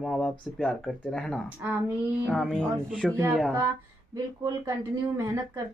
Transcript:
माँ बाप से प्यार करते रहना। आमीन। आमीन। और शुक्रिया। आपका, बिल्कुल कंटिन्यू मेहनत करते।